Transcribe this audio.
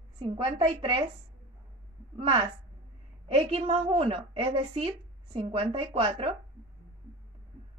53 más x más 1, es decir, 54.